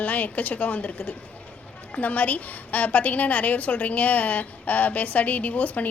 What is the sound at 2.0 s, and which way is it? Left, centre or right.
A woman's voice, left.